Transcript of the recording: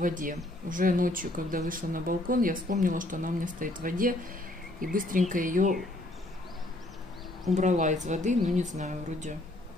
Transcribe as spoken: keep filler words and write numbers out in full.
Воде. Уже ночью, когда вышла на балкон, я вспомнила, что она у меня стоит в воде, и быстренько ее убрала из воды. Ну, не знаю, вроде.